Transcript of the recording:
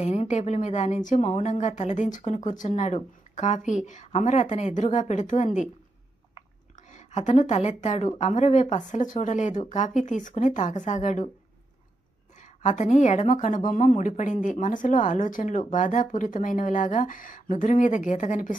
Dining table మీద ఆనించి మౌనంగా తలదించుకుని కూర్చున్నాడు. కాఫీ అమర అతని ఎదురుగా పెడుతూ అంది. అతను తలెత్తాడు. అమర వైపు అస్సలు చూడలేదు. కాఫీ తీసుకుని తాగసాగాడు. అతని ఎడమ కనుబొమ్మ ముడిపడింది. మనసులో ఆలోచనలు బాధాపూరితమైనవిలాగా నుదురు మీద గీత కనిపిస్తుంది.